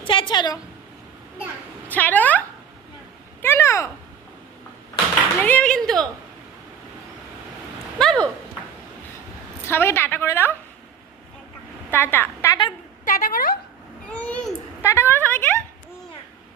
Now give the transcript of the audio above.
ছাড়, ছাড়ো ছাড়ো, কেন লেগে যাবে কিন্তু। বাবু, সবাইকে টাটা করে দাও। Tata tata tata করো, টাটা করো সবাইকে।